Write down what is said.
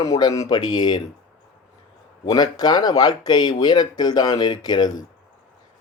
படியேறு. உனக்கான வாழ்க்கை உயரத்தில்தான் இருக்கிறது.